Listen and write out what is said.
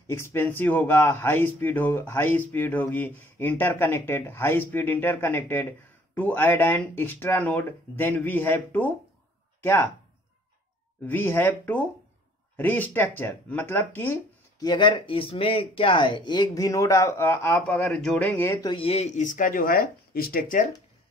Expensive होगा, high speed होगी, interconnected, high speed interconnected. To add an extra node then we have to क्या, we have to restructure. मतलब कि अगर इसमें क्या है, एक भी नोड आप अगर जोड़ेंगे तो ये इसका जो है स्ट्रक्चर।